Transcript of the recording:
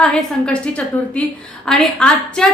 आहे संकष्टी चतुर्थी आणि आजच्या.